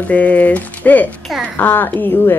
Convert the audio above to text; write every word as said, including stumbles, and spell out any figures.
です。で、あいうえ。